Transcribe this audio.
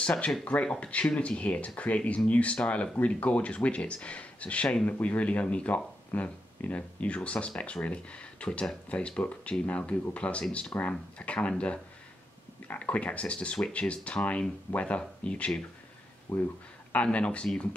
Such a great opportunity here to create these new style of really gorgeous widgets. It's a shame that we've really only got the, you know, usual suspects really. Twitter, Facebook, Gmail, Google Plus, Instagram, a calendar, quick access to switches, time, weather, YouTube. Woo. And then obviously you can